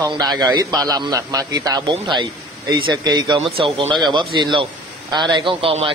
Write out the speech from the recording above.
Honda GX35 nè, Makita 4 thì, Iseki Komatsu, con đó ra bóp zin luôn. À, đây có con.